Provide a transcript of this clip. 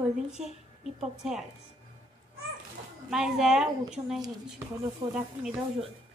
Foi 20 e poucos reais. Mas é útil, né, gente? Quando eu for dar comida ao Joseph.